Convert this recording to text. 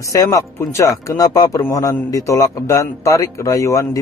Semak punca kenapa permohonan ditolak dan tarik rayuan di.